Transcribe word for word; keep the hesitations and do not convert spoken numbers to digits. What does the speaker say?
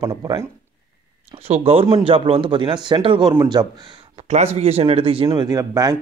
பண்ண போகிறேன். So government ஜாப்பில் வந்து பார்த்திங்கன்னா central government job classification எடுத்துக்கிச்சின்னு பார்த்தீங்கன்னா பேங்க்.